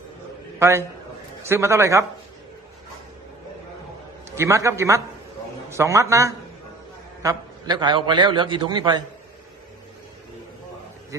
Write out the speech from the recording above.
ไป ซื้อมาเท่าไหร่ครับ กี่มัดครับ กี่มัด สองมัดนะ ครับ แล้วขายออกไปแล้วเหลือกี่ถุงนี่ไป